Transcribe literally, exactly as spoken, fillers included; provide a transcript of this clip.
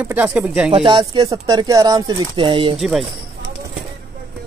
पचास के बिक जाएंगे, पचास के सत्तर के आराम से बिकते हैं ये। जी भाई।